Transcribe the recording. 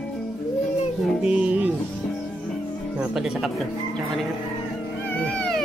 Hindi. Nah, apa dia cakap tu? Coba dengar.